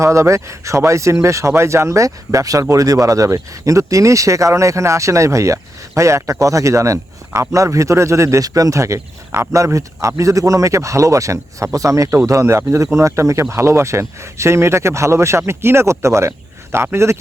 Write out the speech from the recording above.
হওয়া যাবে, সবাই চিনবে, সবাই জানবে, ব্যবসার পরিধি বাড়া যাবে। কিন্তু তিনি সে কারণে এখানে আসে নাই ভাইয়া। ভাইয়া একটা কথা কি জানেন, আপনার ভিতরে যদি দেশপ্রেম থাকে, আপনি যদি কোনো মেয়েকে ভালোবাসেন, সাপোজ আমি একটা উদাহরণ দিই, আপনি যদি কোনো একটা মেয়েকে ভালোবাসেন, সেই মেয়েটাকে ভালোবেসে আপনি কী না করতে পারেন। তা আপনি যদি